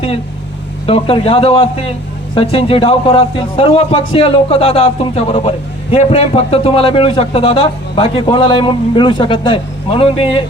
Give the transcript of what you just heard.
असतील, डॉक्टर यादव असतील, सचिनजी डावकर असतील, सर्व पक्षीय लोक दादा आज तुमच्या बरोबर आहे. हे प्रेम फक्त तुम्हाला मिळू शकतं दादा, बाकी कोणालाही मिळू शकत नाही. म्हणून मी.